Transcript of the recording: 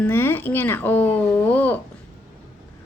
ഇങ്ങനെ ഓ.